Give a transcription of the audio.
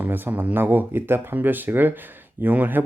점에서 만나고 이때 판별식을 이용을 해.